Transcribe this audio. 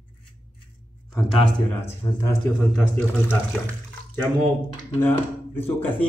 Fantastico ragazzi, fantastico, fantastico, fantastico. Diamo una ritoccatina.